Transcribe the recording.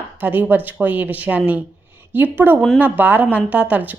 పదివుపరుచుకో ఈ విషయాన్ని. ఇప్పుడు ఉన్న భారమంతా తలుచు.